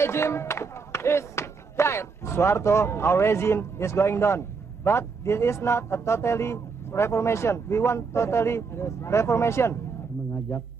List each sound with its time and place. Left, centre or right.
0.0 s speech: left